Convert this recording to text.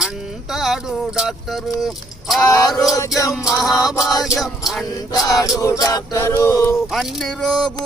అంటాడు డాక్టరు. ఆరోగ్యం మహాభాగ్యం అంటాడు డాక్టరు. అన్ని రోగు.